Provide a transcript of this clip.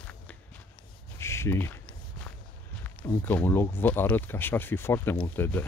Și încă un loc, vă arăt că așa ar fi foarte multe de.